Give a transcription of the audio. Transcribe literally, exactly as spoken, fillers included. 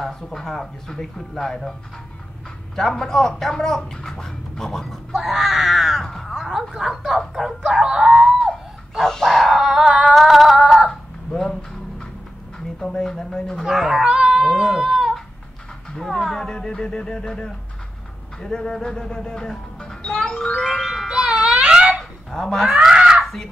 ສຸຂະພາບ ຢ່າສູ່ໄດ້ຄຶດຫຼາຍເນາະ. ຈ້ຳມັນອອກ ຈ້ຳມັນອອກ. ເບິ່ງ ມີຕ້ອງໄດ້ນັ້ນໜ້ອຍໜຶ່ງເດີ. ເອີ ດຽວ ດຽວ ດຽວ ດຽວ ດຽວ ດຽວ ດຽວ ດຽວ ດຽວ ດຽວ ດຽວ ດຽວ ດຽວ ດຽວ ເອົາມາ ສີດ.